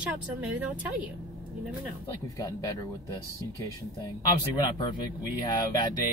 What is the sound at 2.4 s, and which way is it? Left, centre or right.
Speech, centre.